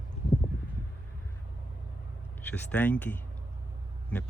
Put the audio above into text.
Чистенький.